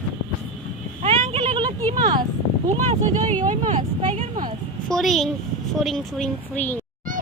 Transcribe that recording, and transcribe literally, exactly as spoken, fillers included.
এই আঙ্কেল, এগুলো কি মাছ? হু মাছ, ওই যে ওই- ওই মাছ, টাইগার মাছ। ফড়িং, ফড়িং, ফড়িং, ফড়িং।